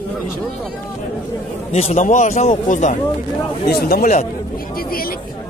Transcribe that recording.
Nechi puldan bu bu qo'zlar? Nechi puldan bo'lyapti? 750.